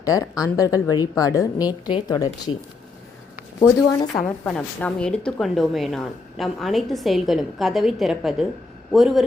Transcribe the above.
அன்பர்கள் வழிபாடு நேற்றைய தொடர்ச்சி. பொதுவான சமர்ப்பணம் நாம் எடுத்துக்கொண்டோமேனால் நம் அனைத்து செயல்களும் கதவை திறப்பது, ஒருவருக்கு.